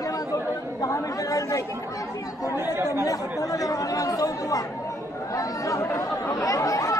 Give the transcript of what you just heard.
10 मिनिटं जाईल. तुम्ही हाताला जावा आणि माणसं उठवा.